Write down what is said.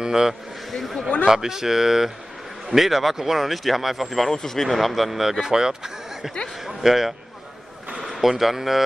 Wegen Corona? Habe ich, nee, da war Corona noch nicht. Die waren unzufrieden und haben dann gefeuert. Dich? Ja. Und dann